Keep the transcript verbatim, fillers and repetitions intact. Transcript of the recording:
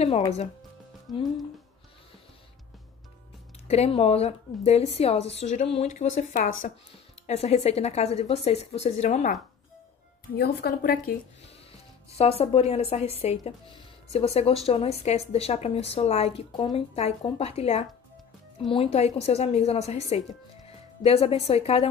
Cremosa. Hum. Cremosa, deliciosa. Sugiro muito que você faça essa receita na casa de vocês, que vocês irão amar. E eu vou ficando por aqui, só saboreando essa receita. Se você gostou, não esquece de deixar pra mim o seu like, comentar e compartilhar muito aí com seus amigos a nossa receita. Deus abençoe cada um.